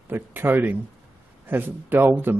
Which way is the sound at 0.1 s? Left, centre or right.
Right.